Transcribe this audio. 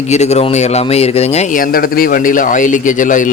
இருக்கிறவனு எல்லாமே இருக்குதுங்க. எந்த இடத்துலையும் வண்டியில் ஆயில் லீக்கேஜ் எல்லாம் இல்லை.